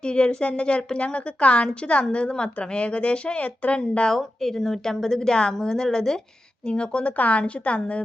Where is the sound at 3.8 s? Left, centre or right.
Centre.